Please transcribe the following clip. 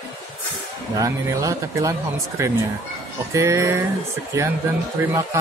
Dan inilah tampilan home screen-nya. Oke, sekian dan terima kasih.